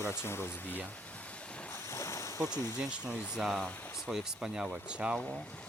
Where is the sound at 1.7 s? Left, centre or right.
Left.